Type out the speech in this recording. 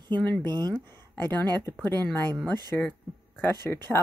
Human being. I don't have to put in my musher, crusher, chopper.